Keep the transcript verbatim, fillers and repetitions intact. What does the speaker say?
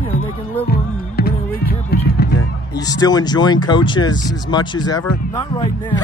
You know, they can live on winning a league championship. Yeah. Are you still enjoying coaching as, as much as ever? Not right now.